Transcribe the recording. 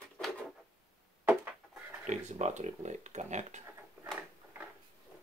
Take the battery plate, connect.